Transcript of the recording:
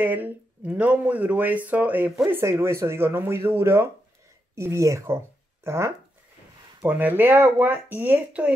No muy grueso, puede ser grueso, digo, no muy duro y viejo, ¿tá? Ponerle agua y esto es.